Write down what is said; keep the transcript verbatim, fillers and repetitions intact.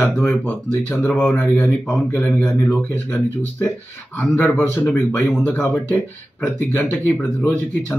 అర్థమైపోతుంది. చంద్రబాబు నాయుడు కానీ, పవన్ కళ్యాణ్ కానీ, లోకేష్ గారిని చూస్తే హండ్రెడ్ పర్సెంట్ మీకు భయం ఉంది కాబట్టి ప్రతి గంటకి ప్రతి రోజుకి.